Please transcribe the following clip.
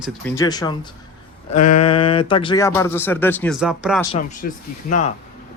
550. Także ja bardzo serdecznie zapraszam wszystkich na